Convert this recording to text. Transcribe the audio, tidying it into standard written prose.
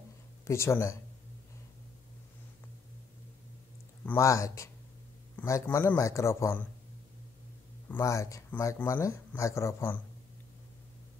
পিছনে। Mic, mic মানে microphone. Mic, mic মানে মাইক্রোফোন।